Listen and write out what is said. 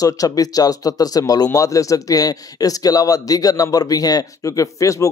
26 470 से मालूमात ले सकते हैं। इसके अलावा दीगर नंबर भी हैं जो कि फेसबुक।